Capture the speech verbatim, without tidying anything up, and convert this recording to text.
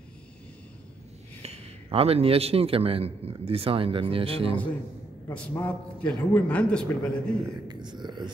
عامل نياشين كمان، design للنياشين. عظيم، بس ما كان هو مهندس بالبلديه.